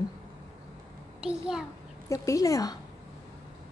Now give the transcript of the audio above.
เปรี้ยว เปรี้ยวปี๊ดเลยเหรอ?